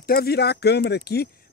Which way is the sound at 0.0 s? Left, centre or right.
Left.